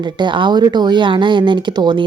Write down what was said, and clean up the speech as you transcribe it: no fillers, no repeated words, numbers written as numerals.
കണ്ടിട്ട് ആ ഒരു ടോയ് ആണ് എന്നെനിക്ക് തോന്നി.